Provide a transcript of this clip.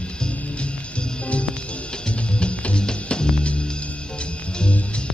(no speech)